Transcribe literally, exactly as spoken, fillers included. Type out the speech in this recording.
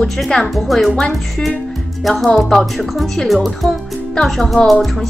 枝干不会弯曲，然后保持空气流通。到时候重。